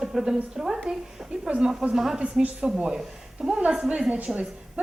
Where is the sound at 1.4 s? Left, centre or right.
Right.